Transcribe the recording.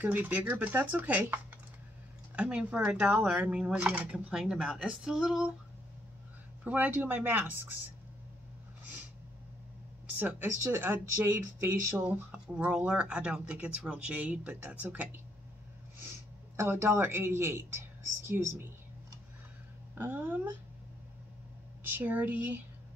Gonna be bigger, but that's okay. I mean, for $1, I mean, what are you gonna complain about? It's the little, for when I do my masks. So it's just a jade facial roller. I don't think it's real jade, but that's okay. Oh, $1.88. Excuse me. Charity.